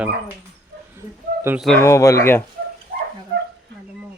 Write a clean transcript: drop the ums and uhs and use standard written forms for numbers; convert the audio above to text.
तुमचं मोबाईल घ्या. माझा.